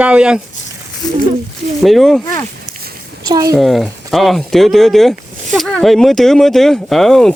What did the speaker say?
9ยัง ไม่รู้ ใช่ เออเอาถือถือถือเฮ้ยมือถือมือถือเอา